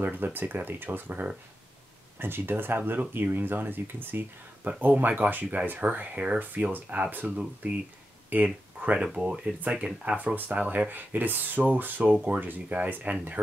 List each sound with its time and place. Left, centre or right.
0.0 s speech: right
4.6 s speech: right
7.2 s speech: centre
8.3 s speech: right
8.8 s speech: right